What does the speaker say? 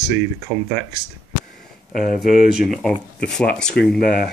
See the convexed version of the flat screen there.